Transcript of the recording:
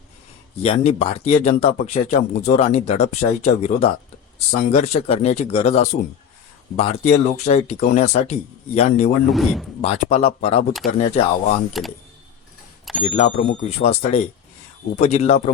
यांनी भारतीय जनता पक्षाच्या मुजोर आणि दडपशाहीच्या विरोधात संघर्ष करण्याची गरज असून भारतीय लोकशाही टिकवण्यासाठी या निवडणुकीत भाजपाला पराभूत करण्याचे आवाहन केले. जिल्हाप्रमुख विश्वास तडे, उपजिल्हाप्रमुख.